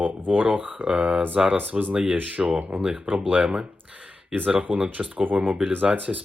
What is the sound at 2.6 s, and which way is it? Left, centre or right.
Speech, right.